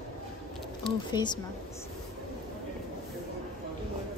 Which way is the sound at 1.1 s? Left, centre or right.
Centre.